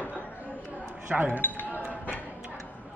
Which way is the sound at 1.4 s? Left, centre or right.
Left.